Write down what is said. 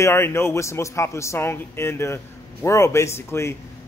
They already know what's the most popular song in the world, basically.